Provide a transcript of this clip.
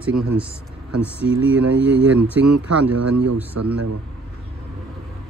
睛很犀利呢，眼睛看着很有神的哦。